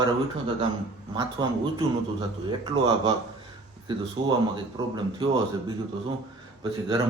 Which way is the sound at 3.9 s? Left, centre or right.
Centre.